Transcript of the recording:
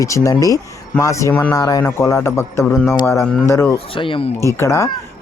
అనిపించిందండి. మా శ్రీమన్నారాయణ కోలాట భక్త బృందం వారందరూ ఇక్కడ.